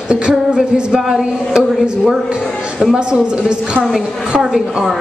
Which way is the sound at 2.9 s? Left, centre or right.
Right.